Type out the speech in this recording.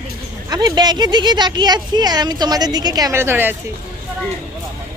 আমি ব্যাগের দিকে তাকিয়ে আছি আর আমি তোমাদের দিকে ক্যামেরা ধরে আছি।